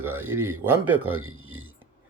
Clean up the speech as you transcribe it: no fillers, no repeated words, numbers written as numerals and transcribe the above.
이리 완벽하게.